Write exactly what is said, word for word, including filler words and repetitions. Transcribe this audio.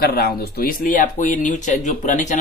कर रहा हूं दोस्तों। इसलिए आपको ये न्यू जो पुराने चैनल।